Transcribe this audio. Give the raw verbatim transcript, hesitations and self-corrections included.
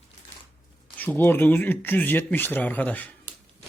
Şu gördüğünüz üç yüz yetmiş lira arkadaş.